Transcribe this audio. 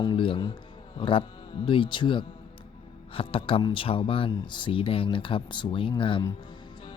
เหลืองรัดด้วยเชือก หัตถกรรมชาวบ้านสีแดงนะครับ สวยงาม